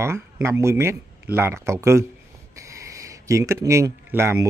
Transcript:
50 m là đất thổ cư. Diện tích ngang là